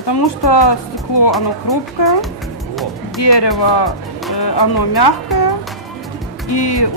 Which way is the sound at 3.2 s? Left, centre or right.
Left.